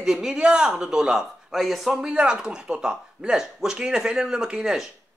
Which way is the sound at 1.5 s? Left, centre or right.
Centre.